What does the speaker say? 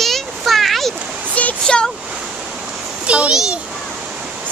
5, 6, 3.